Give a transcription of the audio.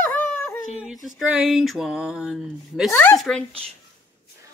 She's a strange one, Mrs. Grinch.